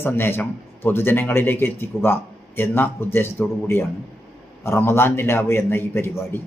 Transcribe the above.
സന്ദേശം പൊതുജനങ്ങളിലേക്ക് എത്തിക്കുക എന്ന ഉദ്ദേശത്തോടു കൂടിയാണ് റമദാൻ നിലാവ് എന്ന ഈ പരിപാടി.